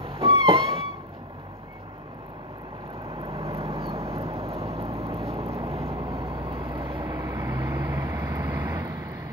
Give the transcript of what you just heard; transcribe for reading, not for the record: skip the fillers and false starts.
(no speech)